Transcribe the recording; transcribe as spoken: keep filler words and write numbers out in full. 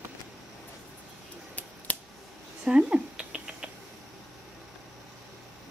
Simon.